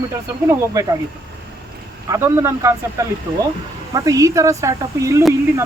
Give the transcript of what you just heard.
ಕಿಲೋಮೀಟರ್ಸ್ವರೆಗೂ ಹೋಗಬೇಕಾಗಿತ್ತು. ಅದೊಂದು ನನ್ನ ಕಾನ್ಸೆಪ್ಟಲ್ಲಿತ್ತು. ಮತ್ತು ಈ ಥರ ಸ್ಟಾರ್ಟಪ್ ಎಲ್ಲೂ ಇಲ್ಲಿ.